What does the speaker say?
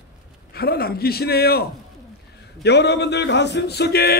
하나 남기시네요. 여러분들 가슴 속에.